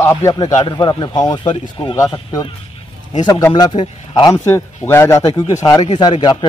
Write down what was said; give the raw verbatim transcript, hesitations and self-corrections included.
आप भी अपने गार्डन पर, अपने फार्म हाउस पर इसको उगा सकते हो। ये सब गमला पे आराम से उगाया जाता है क्योंकि सारे के सारे ग्राफ्टेड।